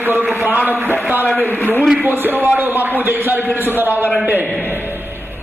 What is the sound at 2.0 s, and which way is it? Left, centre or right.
Speech, right.